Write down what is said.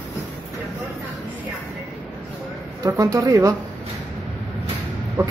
Tra quanto arriva?